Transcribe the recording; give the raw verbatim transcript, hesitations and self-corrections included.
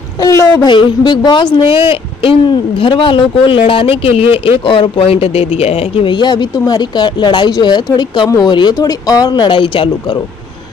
लो भाई, big boss ने इन घर वालों को लड़ाने के लिए एक और पॉइंट दे दिया है कि भैया अभी तुम्हारी लड़ाई जो है थोड़ी कम हो रही है, थोड़ी और लड़ाई चालू करो।